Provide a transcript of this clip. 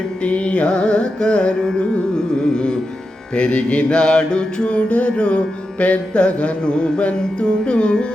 ఆకారుడు పెరిగినాడు చూడరు పెద్ద హనుమంతుడు.